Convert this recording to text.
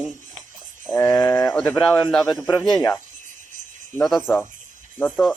Odebrałem nawet uprawnienia. No to co? No to